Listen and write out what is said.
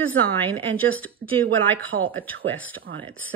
Design and just do what I call a twist on it.